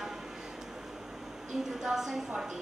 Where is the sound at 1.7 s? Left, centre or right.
Centre.